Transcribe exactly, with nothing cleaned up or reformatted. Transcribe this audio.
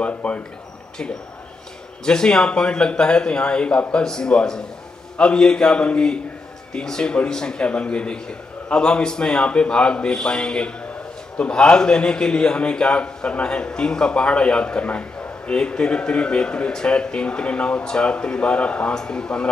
बाद पॉइंट लिखेंगे, ठीक है। जैसे यहाँ पॉइंट लगता है तो यहाँ एक आपका जीरो आ जाएगा। अब ये क्या बन गई, तीन से बड़ी संख्या बन गई। देखिए अब हम इसमें यहाँ पे भाग दे पाएंगे। तो भाग देने के लिए हमें क्या करना है, तीन का पहाड़ा याद करना है। एक तिरी तिरी, बे तिरी छः, तीन तिरी नौ, चार तिरी बारह, पाँच तिरी पंद्रह।